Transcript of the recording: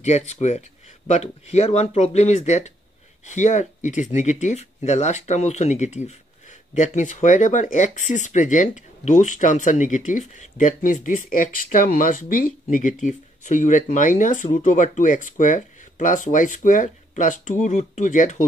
Z square. But here one problem is that here it is negative, in the last term also negative. That means wherever x is present, those terms are negative. That means this x term must be negative. So you write minus root over 2x square plus y square plus 2 root 2z whole.